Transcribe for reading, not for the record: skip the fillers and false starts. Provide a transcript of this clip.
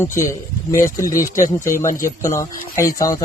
నుంచి మేస్త్రీలు రిజిస్ట్రేషన్ చేయమని చెప్తున్నాం. 5 సంవత్సరాలు.